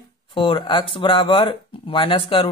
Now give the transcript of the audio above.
4 x बराबर minus का।